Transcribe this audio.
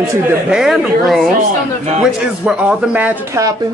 To the band room, which is where all the magic happens.